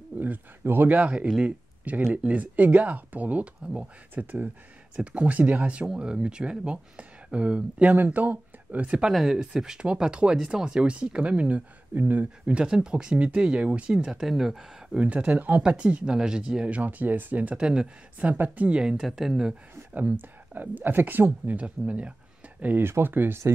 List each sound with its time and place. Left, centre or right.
0.2 s a sound: right
0.9 s speech: right
4.9 s speech: right
7.9 s speech: right
9.1 s speech: centre; by 12.6 s right
12.6 s speech: centre
14.2 s speech: centre
15.0 s speech: right
17.6 s speech: centre
18.2 s speech: right
18.8 s speech: centre
19.9 s speech: right
21.6 s speech: right
22.8 s speech: right